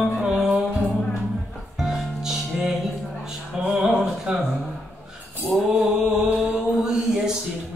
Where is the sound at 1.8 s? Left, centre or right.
Centre.